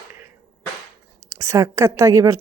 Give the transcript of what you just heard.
ಸಖತ್ತಾಗಿ.